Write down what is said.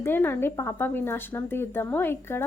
ఇదేనండి పాప వినాశనం తీర్థము. ఇక్కడ